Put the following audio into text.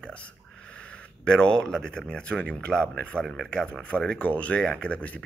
Però la determinazione di un club nel fare il mercato, nel fare le cose, anche da questi